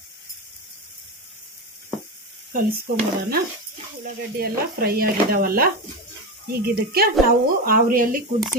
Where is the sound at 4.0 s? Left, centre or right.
Right.